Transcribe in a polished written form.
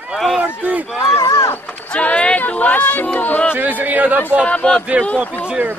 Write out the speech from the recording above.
Që e dua shumë. Që e zrina da po, po, dir, po, pi.